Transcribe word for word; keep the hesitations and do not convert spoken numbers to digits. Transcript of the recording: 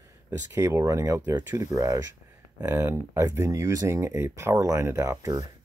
This cable running out there to the garage, and I've been using a power line adapter.